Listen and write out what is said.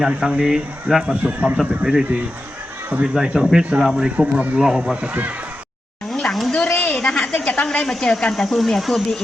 งานครั้งนี้และประสบความสำเร็จไปด้วยดี วะบิลลาฮิตอฟิกสลามุอะลัยกุมวะเราะห์มะตุลลอฮ์วะบะเราะกาตุฮ์ หลังดุรีนะคะซึ่งจะต้องได้มาเจอกันกับครูเมียครูบี